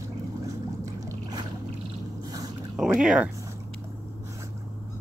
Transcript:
Over here.